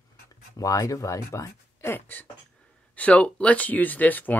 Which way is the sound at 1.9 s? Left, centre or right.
Left.